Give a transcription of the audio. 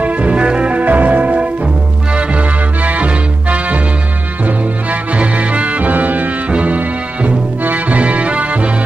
(no speech)